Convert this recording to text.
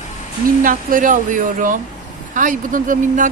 Minnakları alıyorum. Hay, buna da minnak.